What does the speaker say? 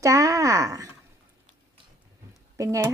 จ้า เป็นไง